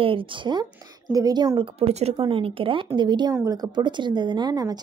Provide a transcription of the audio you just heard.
ஆயிடுச்சு. இந்த வீடியோ உங்களுக்கு பிடிச்சிருக்கும்னு நினைக்கிறேன். இந்த வீடியோ உங்களுக்கு பிடிச்சிருந்ததுன்னா நம்ம